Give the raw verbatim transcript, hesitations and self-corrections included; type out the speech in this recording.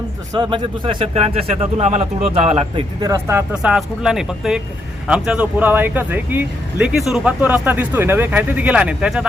स म्हणजे दुसऱ्या शेतकऱ्यांच्या शेतातून आम्हाला तुडवत जावं लागतंय. तिथे रस्ता तसा आज कुठला नाही, फक्त एक आमचा जो पुरावा एकच आहे की लेखी स्वरूपात तो रस्ता दिसतोय, नवे खायते ते गेला नाही त्याच्यात.